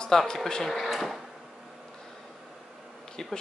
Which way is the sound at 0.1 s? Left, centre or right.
Centre.